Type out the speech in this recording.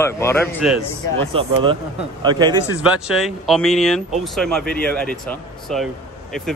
Barev dzez. What's up, brother? Okay, this is Vache, Armenian, also my video editor. So if the